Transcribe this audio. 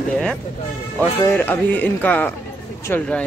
है और फिर अभी इनका चल रहा है।